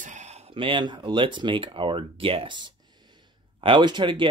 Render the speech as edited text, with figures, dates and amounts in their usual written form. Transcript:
Man, let's make our guess. I always try to